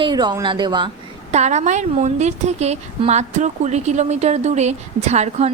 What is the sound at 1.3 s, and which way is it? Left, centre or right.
Speech, right.